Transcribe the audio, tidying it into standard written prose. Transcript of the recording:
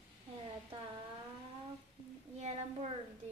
Ela tá. E ela mordeu.